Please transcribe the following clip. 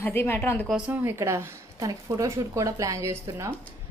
అది మ్యాటర్. అందుకోసం ఇక్కడ తనకి ఫోటోషూట్ కూడా ప్లాన్ చేస్తున్నాం.